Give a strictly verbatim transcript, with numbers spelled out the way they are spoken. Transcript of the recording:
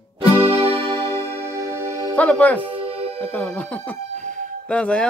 Sale pues. Ahí estamos. Estamos allá.